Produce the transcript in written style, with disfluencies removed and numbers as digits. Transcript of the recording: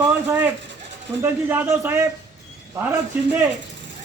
Pawar Saheb, Kundanji Jadhav Saheb, Bharat Shinde.